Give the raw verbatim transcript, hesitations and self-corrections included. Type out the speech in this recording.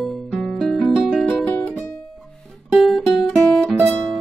(no speech)